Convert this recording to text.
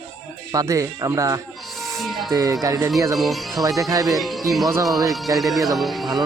বাদে আমরা তে গাড়িটা নিয়ে যাবো। সবাই দেখাইবে কি মজা পাবে গাড়িটা নিয়ে যাবো, ভালো।